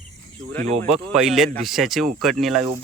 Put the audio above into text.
यो बघ, पहिलेच भिशाची उकटणीला यो.